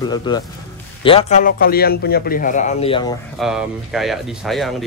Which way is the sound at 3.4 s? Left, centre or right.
Centre.